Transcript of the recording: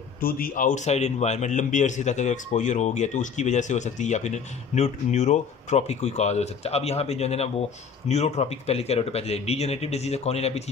To the outside environment, लंबे अरसे तक अगर एक्सपोजर हो गया तो उसकी वजह से हो सकती है, या फिर न्यूरोट्रॉपिक कोई कॉज हो सकता है। अब यहाँ पे जो है ना वो न्यूरोट्रॉपिक पहले keratopathy, degenerative disease of corneal.